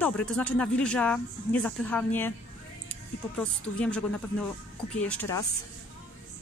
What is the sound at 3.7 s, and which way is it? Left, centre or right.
Speech, centre.